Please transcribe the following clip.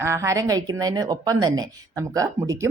ആഹാരം കഴിക്കുന്നതിന് ഒപ്പം തന്നെ നമുക്ക് മുടിക്കും.